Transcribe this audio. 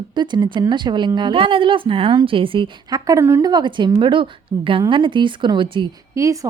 చుట్టూ చిన్న చిన్న శివలింగాలు. గంగా నదిలో స్నానం చేసి అక్కడ నుండి ఒక చెంబెడు గంగని తీసుకుని వచ్చి ఈ.